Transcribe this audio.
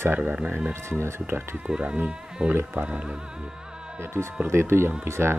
Besar karena energinya sudah dikurangi oleh para leluhur. Jadi seperti itu yang bisa